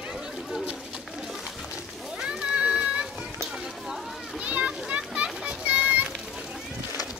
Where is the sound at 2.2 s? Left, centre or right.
Centre.